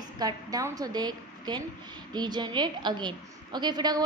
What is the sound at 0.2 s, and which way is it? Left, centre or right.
A woman's voice, centre.